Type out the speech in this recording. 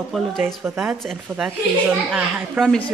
Apologize for that, and for that reason, I promise you.